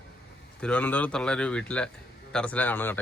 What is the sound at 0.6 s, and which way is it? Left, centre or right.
A man's voice, centre.